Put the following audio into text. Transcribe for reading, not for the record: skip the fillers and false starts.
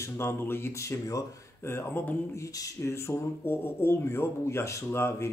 Yaşından dolayı yetişemiyor. Ama bunun hiç sorun olmuyor bu yaşlılığa.